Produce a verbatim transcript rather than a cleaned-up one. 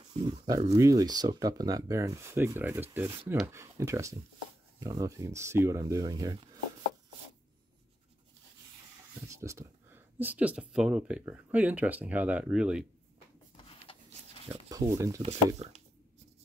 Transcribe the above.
Ooh, that really soaked up in that Baron Fig that I just did. Anyway, interesting. I don't know if you can see what I'm doing here. That's just a, this is just a photo paper. Quite interesting how that really got pulled into the paper.